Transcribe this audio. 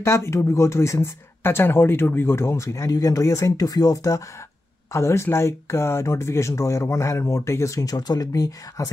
Tap, it would be go to recents. Touch and hold, it would be go to home screen. And you can reassign to few of the others like notification drawer, one-handed mode, take a screenshot. So let me assign.